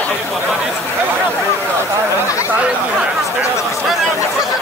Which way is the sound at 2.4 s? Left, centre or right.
Centre.